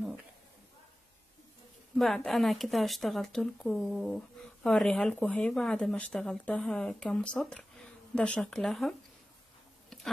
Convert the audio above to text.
بعد أنا كده اشتغلت لكم، اوريها لكم اهي بعد ما اشتغلتها كام سطر، ده شكلها.